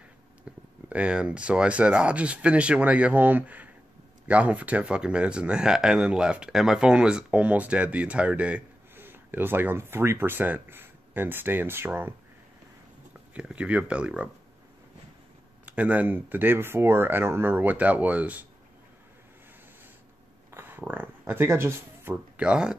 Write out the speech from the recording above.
And so I said, I'll just finish it when I get home. Got home for 10 fucking minutes and then left. And my phone was almost dead the entire day. It was like on 3% and staying strong. Okay, I'll give you a belly rub. And then the day before, I don't remember what that was. Crap. I think I just forgot.